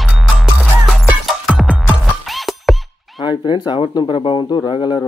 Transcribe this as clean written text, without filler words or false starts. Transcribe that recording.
Hi friends, ఆవర్తనం ప్రభావంతో రాగల.